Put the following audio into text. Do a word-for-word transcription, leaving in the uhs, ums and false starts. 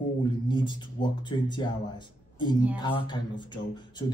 Will need to work twenty hours in Yes. our kind of job. So.